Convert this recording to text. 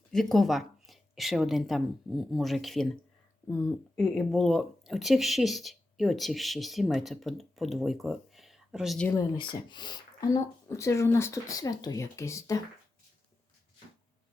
Вікова. І ще один там мужик він. І було оцих шість і оцих шість. І ми це по двойку розділилися. А ну, це ж у нас тут свято якесь, да?